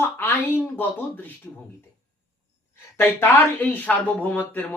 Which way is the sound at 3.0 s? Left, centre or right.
Left.